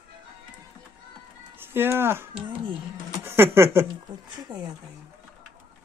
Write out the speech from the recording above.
いやー。何？こっちがやだよ。